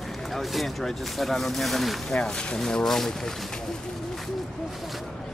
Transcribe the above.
Alexandra, I just said I don't have any cash, and they were only taking cash.